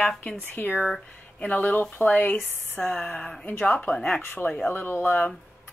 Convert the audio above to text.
Napkins here in a little place in Joplin, actually, a little